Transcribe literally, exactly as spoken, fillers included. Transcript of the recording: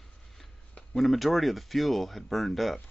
When a majority of the fuel had burned up,